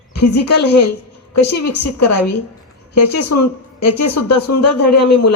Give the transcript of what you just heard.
Physical health कशी विकसित करावी याचेसुद्धा सुंदर धडे आम्ही मुलांना.